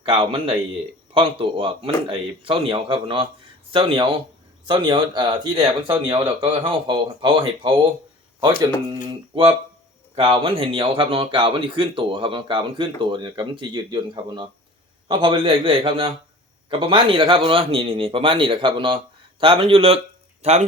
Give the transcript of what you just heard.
กาวมันได้พองตัวออกมันไอ้เซาเหนียวครับเนาะเซาเหนียวเซาเหนียวที่แรกมันเซาเหนียวแล้วก็เฮาเผาให้เผาจนกว่ากาวมันให้เหนียวครับเนาะกาวมันสิขึ้นตัวครับเนาะกาวมันขึ้นตัวเนี่ยก็มันสิยืดหยุ่นครับเนาะ เฮาเผาไปเรื่อยๆครับเนาะก็ประมาณนี้แหละครับเนาะนี่ๆๆประมาณนี้แหละครับเนาะถ้ามันอยู่เลิกถ้ามัน